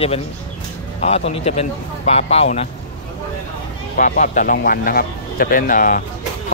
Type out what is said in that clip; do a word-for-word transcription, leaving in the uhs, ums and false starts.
จะเป็น อ๋อตรงนี้จะเป็นปลาเป้านะ ปลาเป้าจัดรางวัลนะครับ จะเป็นเอ่อ